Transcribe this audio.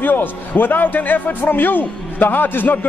yours. Without an effort from you, the heart is not going